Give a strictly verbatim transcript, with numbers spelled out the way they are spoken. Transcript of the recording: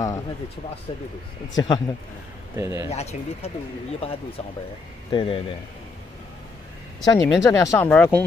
百分之七八十的都是。这样的，对对。年轻的他都一般都上班。对对对。像你们这边上班工。